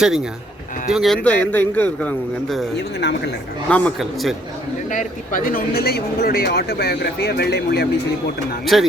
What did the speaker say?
சரிங்க. இவங்க எங்கே இருக்கிறாங்க? இவங்க எந்த? இவங்க நாமக்கல்ல இருக்காங்க. நாமக்கல். சரி. 2011 இவங்களுடைய ஆட்டோபயோகிராஃபியை வெள்ளை மொழி அப்படின்னு சொல்லி போட்டிருந்தாங்க. சரி.